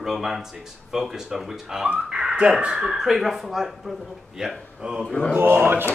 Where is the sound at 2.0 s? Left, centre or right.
Centre.